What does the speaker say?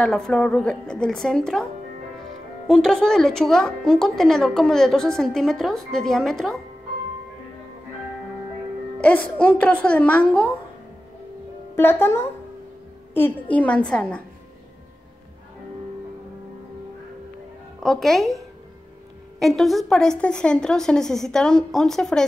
La flor del centro, un trozo de lechuga, un contenedor como de 12 centímetros de diámetro, es un trozo de mango, plátano y manzana. ¿Ok? Entonces para este centro se necesitaron 11 fresas.